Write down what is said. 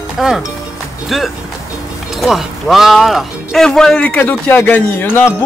1, 2, 3, voilà. Et voilà les cadeaux qui a gagné. Il y en a